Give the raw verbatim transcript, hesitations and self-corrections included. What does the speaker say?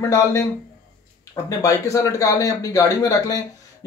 में डाल लें, अपने बाइक के साथ लटका लें, अपनी गाड़ी में रख लें।